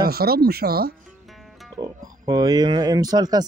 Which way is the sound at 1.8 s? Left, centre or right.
Centre.